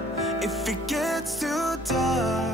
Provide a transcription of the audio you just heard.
If it gets too dark.